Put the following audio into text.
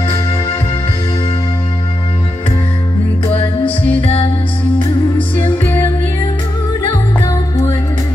不管是男性女性朋友，拢交过。